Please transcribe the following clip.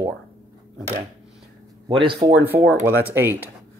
Okay. What is 4 and 4? Well, that's 8.